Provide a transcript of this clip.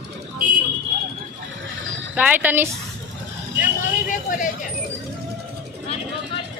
By Tanish.